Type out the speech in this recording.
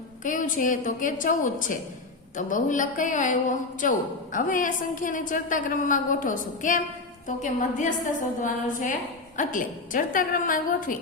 કયું છે? તો કે 14 છે. તો બહુલક કયો આવ્યો? 14. હવે એ સંખ્યાને ચડતા ક્રમમાં ગોઠવશું. કેમ? તો કે મધ્યસ્થ શોધવાનો છે, એટલે ચડતા ક્રમમાં ગોઠવી.